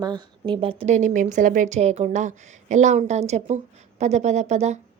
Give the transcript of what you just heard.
నీ బర్త్డేని మేము సెలబ్రేట్ చేయకుండా ఎలా ఉంటాను చెప్పు, పద పద పద.